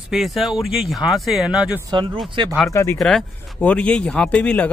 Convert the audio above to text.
Space है। और ये यहाँ से है ना जो सनरूफ से बाहर का दिख रहा है, और ये यहाँ पे भी लगा।